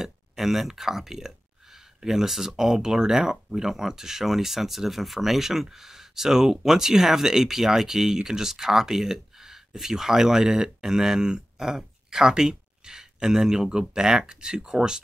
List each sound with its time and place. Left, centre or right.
0.0 s speech: centre